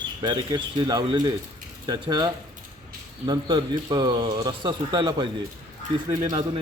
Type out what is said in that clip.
Barricades जे लावलेले आहेत, त्याच्या नंतर जी रस्ता सुटायला पाहिजे, तिसरी लेन अजून.